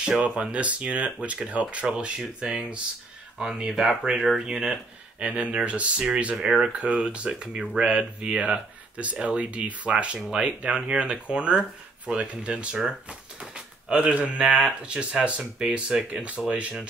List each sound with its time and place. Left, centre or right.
0.0 s speech: centre
16.1 s speech: right